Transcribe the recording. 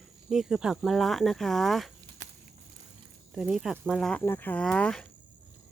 นี่คือผักมะระนะคะ ตัวนี้ผักมะระนะคะ